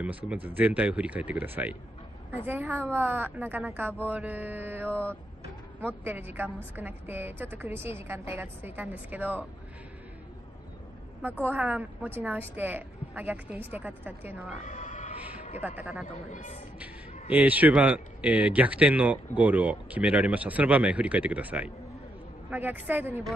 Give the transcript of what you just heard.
ます。まず全体を振り返ってください。前半はなかなかボールを持ってる時間も少なくて、ちょっと苦しい時間帯が続いたんですけど、後半持ち直して、逆転して勝てたっていうのは良かったかなと思います。終盤、逆転のゴールを決められました。その場面振り返ってください。逆サイドにボー